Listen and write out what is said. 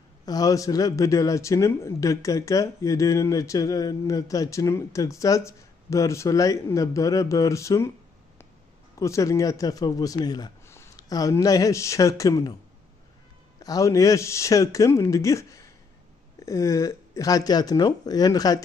አዎ፣ ስለ በደላችንም ደቀቀ፣ የደህንነታችንም ተግሣጽ በእርሱ ላይ ነበረ፣ በእርሱም ቁስል እኛ ተፈወስን ይላል። አዎ፣ እና ይሄ ሸክም ነው። አሁን ይሄ ሸክም እንግዲህ ኃጢአት ነው። ይህን።